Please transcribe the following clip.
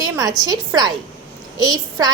মাছের ফ্রাই। এই ফ্রাই।